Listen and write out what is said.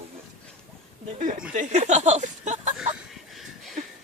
Tegen.